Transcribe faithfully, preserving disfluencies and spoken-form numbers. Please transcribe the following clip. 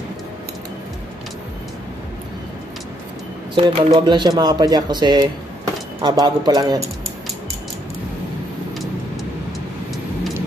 So yun, maluwag lang siya mga kapadyak kasi ah, bago pa lang yan.